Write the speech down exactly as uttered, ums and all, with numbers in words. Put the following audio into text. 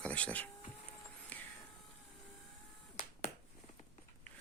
Arkadaşlar.